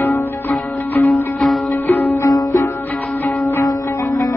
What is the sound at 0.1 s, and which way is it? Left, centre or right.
Music, left.